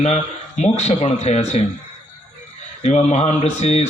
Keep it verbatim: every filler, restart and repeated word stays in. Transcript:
મોક્ષ પણ થયા છે. એવા મહાન ઋષિ.